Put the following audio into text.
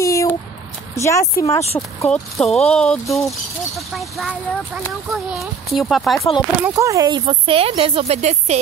Já se machucou todo. O papai falou pra não correr. E o papai falou pra não correr. E você desobedeceu.